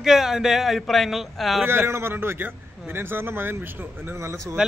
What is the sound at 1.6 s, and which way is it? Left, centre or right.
A man's voice, right.